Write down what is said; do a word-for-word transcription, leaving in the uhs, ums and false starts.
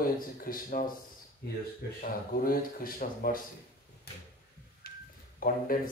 Is Krishna's He is Krishna. Uh, Guru is Krishna's mercy. Condensed.